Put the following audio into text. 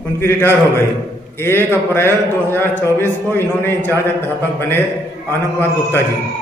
उनकी रिटायर हो गई। 1 अप्रैल 2024 को इन्होंने इंचार्ज अध्यापक बने आनंद कुमार गुप्ता जी।